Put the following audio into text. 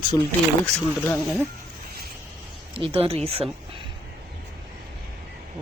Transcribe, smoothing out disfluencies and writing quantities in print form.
சொல்லிட்டு எதுக்கு சொல்கிறாங்க? இதுதான் ரீசன்.